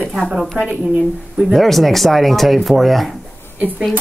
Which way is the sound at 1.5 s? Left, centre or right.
Centre.